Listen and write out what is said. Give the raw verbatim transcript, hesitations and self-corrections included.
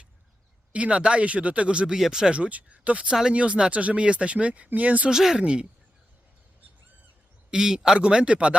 i nadaje się do tego, żeby je przeżuć, to wcale nie oznacza, że my jesteśmy mięsożerni. I argumenty padają.